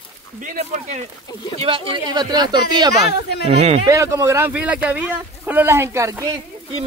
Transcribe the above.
Vine porque iba a traer las tortillas, pa. Pero como gran fila que había, solo las encargué. Y